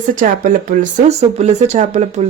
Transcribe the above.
చేపల పులుసు. సో పులస చేపల పులుసు.